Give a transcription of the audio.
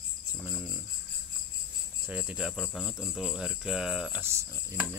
Cuman saya tidak hafal banget untuk harga ininya.